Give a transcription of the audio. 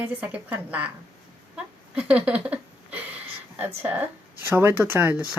যে শাকিব খান না। আচ্ছা, সবাই তো চায়।